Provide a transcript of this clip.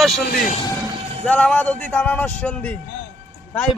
নরসিংদী, জেলা মাধবদী, থানা নরসিংদী। তাই।